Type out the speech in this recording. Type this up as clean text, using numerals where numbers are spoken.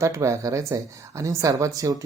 8 वेळा करायचं आहे आणि सर्वात शेवटी.